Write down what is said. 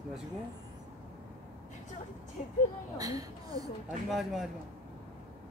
마시고. 제 표정이 엄청 하지마, 하지마, 하지마.